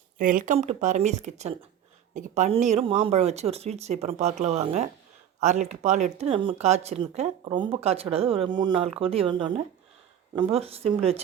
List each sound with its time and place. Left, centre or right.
0.2 s speech: right